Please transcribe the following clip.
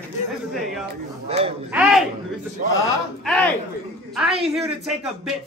This is it, y'all. Hey! Hey! I ain't here to take a bit.